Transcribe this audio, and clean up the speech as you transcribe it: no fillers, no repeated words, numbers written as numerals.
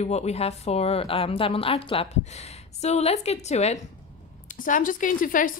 What we have for Diamond Art Club. So let's get to it. So I'm just going to first